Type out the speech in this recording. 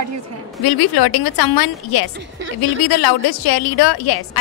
Will be flirting with someone? Yes. Will be the loudest cheerleader? Yes.